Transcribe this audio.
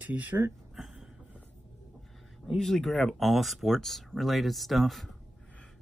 T-shirt. I usually grab all sports related stuff.